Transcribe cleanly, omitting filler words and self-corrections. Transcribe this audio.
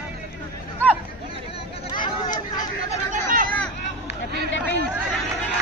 Tapping, tapping.